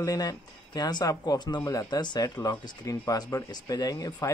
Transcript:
लेना है। तो यहाँ से आपको ऑप्शन मिल जाता है set lock screen password, इस पे जाएंगे। 5